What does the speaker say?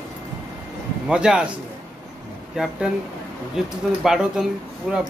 ମଜା ଆସିବ। କ୍ୟାପ୍ଟେନ୍ ଜିତୁଛନ୍ତି, ବାଡ଼ଉଛନ୍ତି ପୁରା।